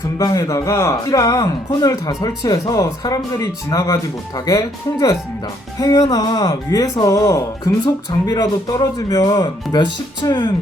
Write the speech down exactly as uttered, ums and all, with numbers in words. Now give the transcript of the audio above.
근방에다가 띠랑 콘을 다 설치해서 사람들이 지나가지 못하게 통제했습니다. 행여나 위에서 금속 장비라도 떨어지면 몇십 층.